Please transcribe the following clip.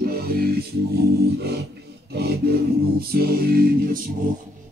И сюда, обернулся и не смог.